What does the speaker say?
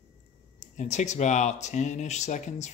And it takes about 10-ish seconds.